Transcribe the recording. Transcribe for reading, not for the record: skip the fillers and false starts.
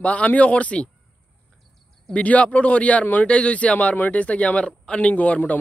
বা আমিও করছি, ভিডিও আপলোড করি আর মনিটাইজ অইছে আমার, মনিটাইজ থাকি আমার আর্নিং অর মোটামুটি।